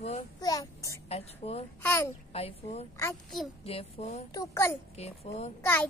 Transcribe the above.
For Cat. H for Hen. I for Ice cream. J for Toucan. K for Kite.